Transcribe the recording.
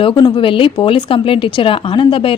లోపు నువ్వు వెళ్ళి పోలీస్ కంప్లైంట్ ఇచ్చిరా. ఆనందభైరవి.